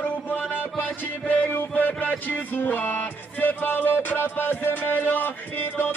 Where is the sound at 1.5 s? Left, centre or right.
Left.